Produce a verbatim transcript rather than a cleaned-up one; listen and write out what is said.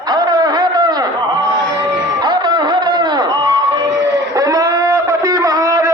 हर हर हर हर Umapati Mahadev.